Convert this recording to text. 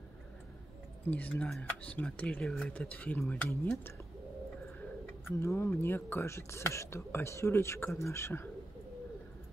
Не знаю, смотрели вы этот фильм или нет, но мне кажется, что Асюлечка наша.